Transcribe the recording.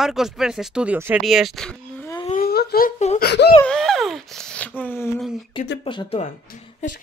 Marcos Pérez Estudio Series. ¿Qué te pasa, Toan? Es